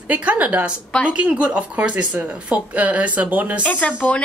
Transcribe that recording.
It kind of does. But looking good, of course, is a bonus. It's a bonus.